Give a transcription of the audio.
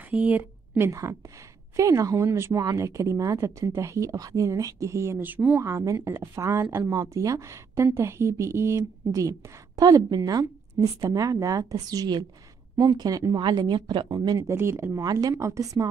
الأخير منها. في عنا هون مجموعة من الكلمات بتنتهي، أو خلينا نحكي هي مجموعة من الأفعال الماضية تنتهي ب ED. طالب منا نستمع لتسجيل، ممكن المعلم يقرأ من دليل المعلم أو تسمع.